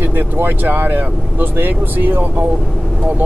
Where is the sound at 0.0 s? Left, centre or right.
Right.